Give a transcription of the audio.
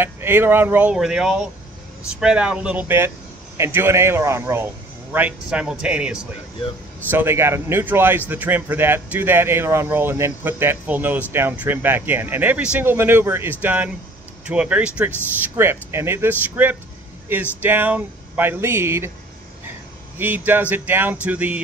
Aileron roll where they all spread out a little bit and do an aileron roll right simultaneously. Yep. So they got to neutralize the trim for that, do that aileron roll, and then put that full nose down trim back in. And every single maneuver is done to a very strict script. And this script is down by lead. He does it down to the